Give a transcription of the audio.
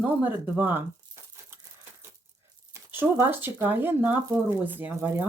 Номер 2. Що вас чекає на порозі? Варіант.